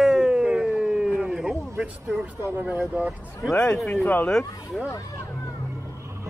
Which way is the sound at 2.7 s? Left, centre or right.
Right.